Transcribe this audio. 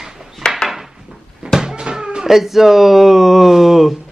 Eso.